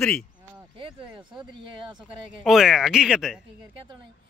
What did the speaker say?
हाँ, खेत सोदरी है, आसो करे के। ओए, हकीकत है। हकीकत कहतो नहीं।